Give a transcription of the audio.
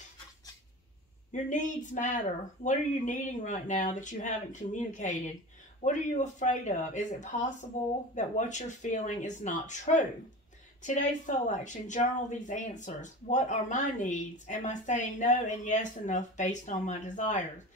Your needs matter. What are you needing right now that you haven't communicated? What are you afraid of? Is it possible that what you're feeling is not true? Today's soul action, journal these answers. What are my needs? Am I saying no and yes enough based on my desires?